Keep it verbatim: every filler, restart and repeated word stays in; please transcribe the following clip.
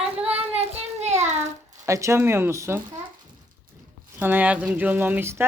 Anne, ben açamıyorum. Açamıyor musun? Sana yardımcı olmamı ister